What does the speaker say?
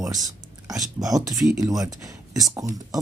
عشان بحط فيه الورد is called.